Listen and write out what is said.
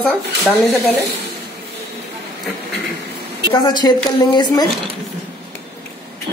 सा डालने से पहले हल्का सा छेद कर लेंगे इसमें।